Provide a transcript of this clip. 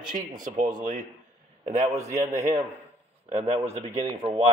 Cheating, supposedly. And that was the end of him. And that was the beginning for